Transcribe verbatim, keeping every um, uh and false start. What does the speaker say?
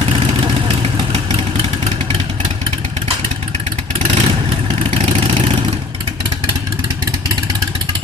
(no speech)